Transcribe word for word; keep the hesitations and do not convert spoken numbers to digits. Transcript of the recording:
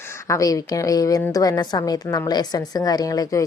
ആ വേവിക്കാൻ വെന്ത് വരുന്ന സമയത്ത് നമ്മൾ എസൻസും കാര്യങ്ങളൊക്കെ.